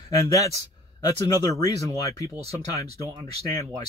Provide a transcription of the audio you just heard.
And that's another reason why people sometimes don't understand why